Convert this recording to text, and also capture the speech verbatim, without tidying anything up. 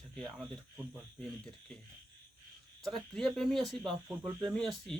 থাকে আমাদের ফুটবল প্রেমীদেরকে। যারা ক্রীড়া প্রেমী আছি বা ফুটবল প্রেমী আছি।